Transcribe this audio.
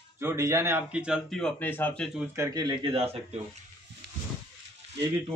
जो डिजाइन है आपकी चलती हो अपने हिसाब से चूज करके लेके जा सकते हो। ये भी।